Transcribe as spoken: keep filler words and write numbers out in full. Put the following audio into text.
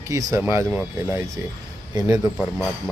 સમાજમાં ફેલાય છે, એને તો પરમાત્મા.